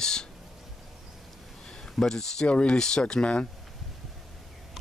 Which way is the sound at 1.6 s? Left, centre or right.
Centre.